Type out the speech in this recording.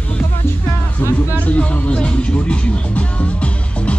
Kovačka, Akbar. Když odjíždíme.